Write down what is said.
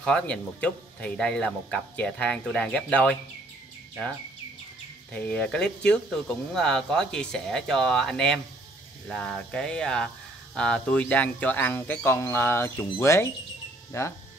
Khó nhìn một chút. Thì đây là một cặp chè than tôi đang ghép đôi. Đó. Thì cái clip trước tôi cũng có chia sẻ cho anh em là cái tôi đang cho ăn cái con trùng quế đó.